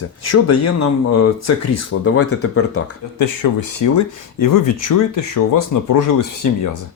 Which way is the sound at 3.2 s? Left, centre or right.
Left.